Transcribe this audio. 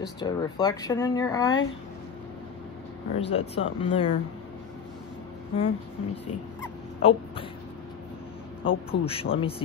Just a reflection in your eye? Or is that something there? Let me see. Oh. Oh, poosh. Let me see.